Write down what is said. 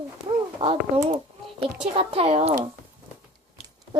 아, 너무 액체 같아요.